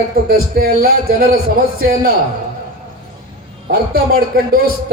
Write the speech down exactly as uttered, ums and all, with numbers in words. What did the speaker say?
ಅಷ್ಟೇ ಅಲ್ಲ, ಜನರ ಸಮಸ್ಯೆಯನ್ನ ಅರ್ಥ ಮಾಡ್ಕೊಂಡು.